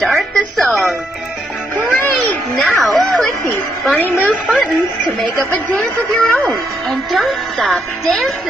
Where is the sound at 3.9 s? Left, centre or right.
Centre.